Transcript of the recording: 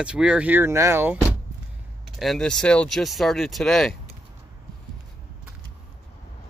We are here now, and this sale just started today.